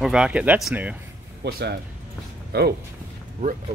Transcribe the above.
More vodka. That's new. What's that? Oh.